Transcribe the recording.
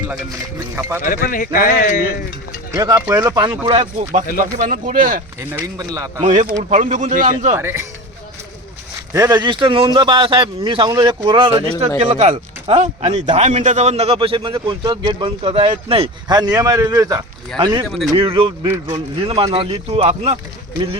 लागेल म्हणे, तुम्ही छापा. अरे पण हे काय आहे? हे का पहिलं पान कुठं आहे? बाकी बाकी पानं कुठे आहे? हे नवीन बनलं आता. मग हे फाडून फेकून देतो आमचं. अरे. हे रजिस्टर नोंद बाळासाहेब, मी सांगतो, हे कोरा रजिस्टर केलं काल. हा, आणि 10 मिनिटाचा नगर परिषद म्हणजे कोणतंच गेट बंद करता येत नाही. हा नियम आहे रेल्वेचा. आणि मी लिहिलं माना ली तू आख ना मी.